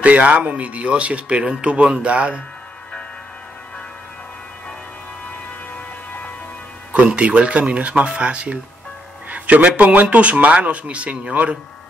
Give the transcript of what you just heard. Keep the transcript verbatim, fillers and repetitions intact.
Te amo, mi Dios, y espero en tu bondad. Contigo el camino es más fácil. Yo me pongo en tus manos, mi Señor.